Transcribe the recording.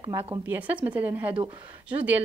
معكم بياسات، مثلا هادو جوج ديال.